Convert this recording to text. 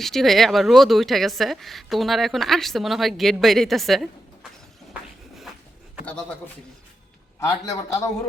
বৃষ্টি হয়ে আবার রোদ উঠে গেছে, তো ওনারা এখন আসছে, মনে হয় গেট বাইরেইতেছে। কাদাটা করছি কি হাঁটলে আবার কাদা।